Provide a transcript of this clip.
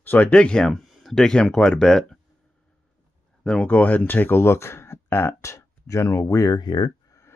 So I dig him quite a bit. Then we'll go ahead and take a look at General Weir here.